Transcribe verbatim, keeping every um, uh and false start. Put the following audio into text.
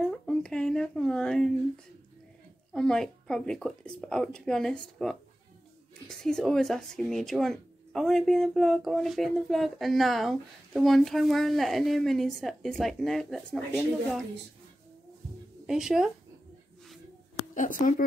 Okay, never mind. I might probably cut this bit out, to be honest, but because he's always asking me, do you want, I want to be in the vlog, I want to be in the vlog, and now the one time where I'm letting him and he's, he's like, no, let's not be in the vlog. Are you sure? That's my brother.